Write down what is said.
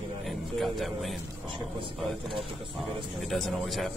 and got that win. But it doesn't always happen.